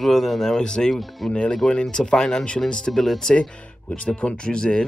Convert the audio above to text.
And there we see we're nearly going into financial instability, which the country's in.